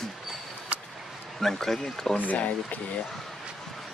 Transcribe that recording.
ខ្ញុំឃើញមានកូនគេ សាយវាគ្រា។